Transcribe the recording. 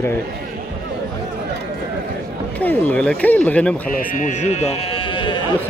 كاين الغلا، كاين الغنم خلاص موجودة.